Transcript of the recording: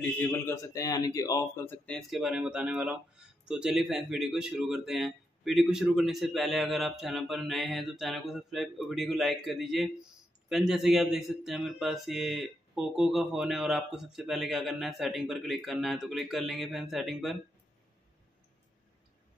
Disable कर सकते हैं, यानी कि ऑफ कर सकते हैं, इसके बारे में बताने वाला हूँ। तो चलिए फ्रेंड्स वीडियो को शुरू करते हैं। वीडियो को शुरू करने से पहले अगर आप चैनल पर नए हैं तो चैनल को सब्सक्राइब और वीडियो को लाइक कर दीजिए। फ्रेंड्स जैसे कि आप देख सकते हैं मेरे पास ये पोको का फ़ोन है और आपको सबसे पहले क्या करना है, सेटिंग पर क्लिक करना है। तो क्लिक कर लेंगे फ्रेंड्स सेटिंग पर।